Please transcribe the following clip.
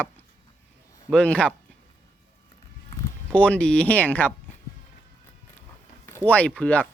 เบิ่งครับ โพนดีแห้งครับ ควายเผือก